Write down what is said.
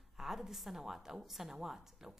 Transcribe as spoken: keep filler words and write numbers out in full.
عدد السنوات أو سنوات. لو.